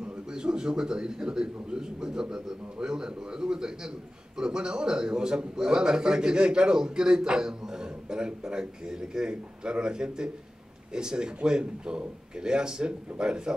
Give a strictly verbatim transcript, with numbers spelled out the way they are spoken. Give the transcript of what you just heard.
Eso, eso cuesta dinero, digamos, eso cuesta plata, no, no es una eso cuesta dinero. Pero es buena hora, digamos. O sea, para, para que quede claro, concreta, digamos. Para, para que le quede claro a la gente, ese descuento que le hacen lo paga el Estado.